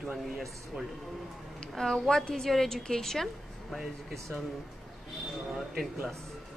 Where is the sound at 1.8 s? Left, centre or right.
Centre.